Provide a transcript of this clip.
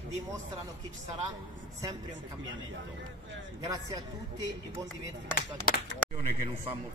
Dimostrano che ci sarà sempre un cambiamento. Grazie a tutti e buon divertimento a tutti. Che non fa molto.